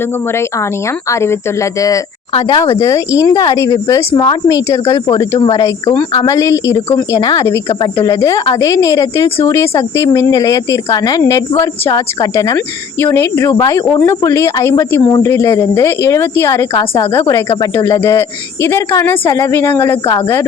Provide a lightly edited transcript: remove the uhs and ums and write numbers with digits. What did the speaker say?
ஒழுங்குமுறை ஆணையம் அறிவித்துள்ளது. அதாவது இந்த அறிவிப்பு ஸ்மார்ட் மீட்டர்கள் பொருத்தும் வரைக்கும் அமலில் இருக்கும் என அறிவிக்கப்பட்டுள்ளது. அதே நேரத்தில் சூரிய சக்தி மின் நிலையத்திற்கான நெட்வொர்க் சார்ஜ் கட்டணம் யூனிட் ரூபாய் 1.53இலிருந்து 76 காசாக குறைக்கப்பட்டுள்ளது. இதற்கான செலவினங்களுக்காக.